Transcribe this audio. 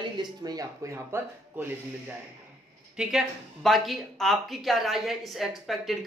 List में ही आपको यहाँ पर कॉलेज मिल जाएगा, ठीक है। बाकी आपकी क्या राय है इस एक्सपेक्टेड?